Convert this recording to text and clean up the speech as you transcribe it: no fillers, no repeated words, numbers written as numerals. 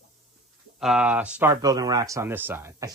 start building racks on this side. I